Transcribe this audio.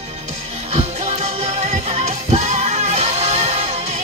I'm gonna learn how to fly.